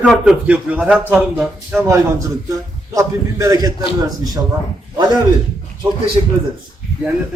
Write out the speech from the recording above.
Dört dörtlük yapıyorlar hem tarımda hem hayvancılıkta. Rabbim bin bereketlerini versin inşallah. Ali abi çok teşekkür ederiz. Yani.